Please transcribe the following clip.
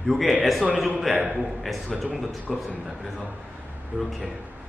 요게 S1이 조금 더 얇고 S2가 조금 더 두껍습니다. 그래서 이렇게.